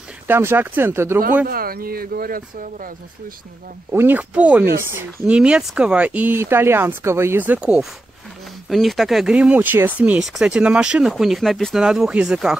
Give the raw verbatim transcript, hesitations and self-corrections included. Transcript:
Там же акцент другой. Да, да, они говорят своеобразно, слышно, да. У них помесь немецкого и итальянского языков. Да. У них такая гремучая смесь. Кстати, на машинах у них написано на двух языках.